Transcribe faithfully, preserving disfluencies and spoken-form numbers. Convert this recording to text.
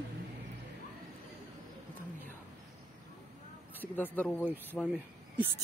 Там я всегда здороваюсь с вами.